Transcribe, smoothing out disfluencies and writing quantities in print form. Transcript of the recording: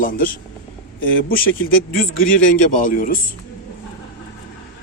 Olandır. Bu şekilde düz gri renge bağlıyoruz.